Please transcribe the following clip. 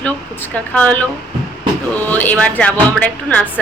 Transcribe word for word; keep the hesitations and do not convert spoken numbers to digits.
ফুচকা খাওয়ালো। তো এবার যাবো আমরা একটু নার্সারি।